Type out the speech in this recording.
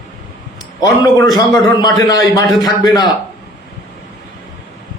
অন্য কোনো সংগঠন মাঠে নাই, মাঠে থাকবে না।